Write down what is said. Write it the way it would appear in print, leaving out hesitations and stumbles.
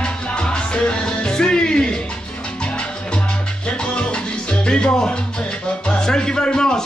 Sí. People, thank you very much.